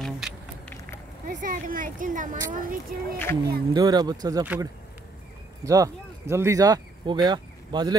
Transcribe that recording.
और साथ में चंदा मामा भी चलने लग गया। दो रहा बच्चा, जा पकड़, जा जल्दी जा, वो गया, भाज ले।